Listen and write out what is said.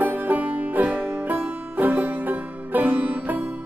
(no speech)